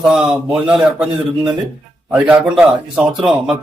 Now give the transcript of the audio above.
భోజనాలు ఏర్పాటు జరుగుతుందండి. అది కాకుండా ఈ సంవత్సరం మా